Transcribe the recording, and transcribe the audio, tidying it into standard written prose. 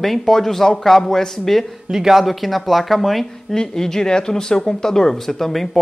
Pode usar o cabo USB ligado aqui na placa-mãe e direto no seu computador. Você também